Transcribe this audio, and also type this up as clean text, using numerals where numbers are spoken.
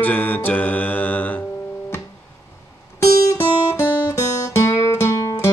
Dun, dun.